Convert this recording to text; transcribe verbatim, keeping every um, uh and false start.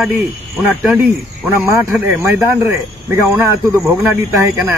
ᱚᱱᱟ ᱴᱟᱺᱰᱤ ᱚᱱᱟ ᱢᱟᱴᱷ ᱨᱮ ᱢᱚᱭᱫᱟᱱ ᱨᱮ ᱢᱮᱱᱠᱷᱟᱱ ᱚᱱᱟ ᱟᱹᱛᱩ ᱫᱚ ᱵᱷᱚᱜᱽᱱᱟᱰᱤ ᱛᱟᱦᱮᱸ ᱠᱟᱱᱟ।